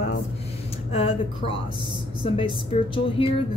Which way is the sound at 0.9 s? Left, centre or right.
Left.